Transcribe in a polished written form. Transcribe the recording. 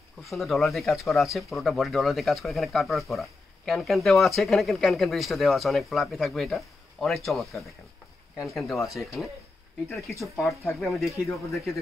খুব সুন্দর ডলার দিয়ে কাজ করা আছে, পুরোটা বডি ডলার দিয়ে কাজ করা, এখানে কাটওয়ার্ক করা, can can দেওয়া আছে, এখানে can can বিশিষ্ট দেওয়া আছে, অনেক ফ্লাপি থাকবে এটা, অনেক চমৎকার। দেখেন can can দেওয়া আছে এখানে। এটার কিছু পার্ট থাকবে, আমি দেখিয়ে দেবো আপনাদেরকে।